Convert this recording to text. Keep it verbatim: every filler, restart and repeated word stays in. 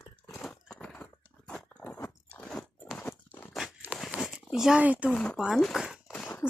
Я йду в банк.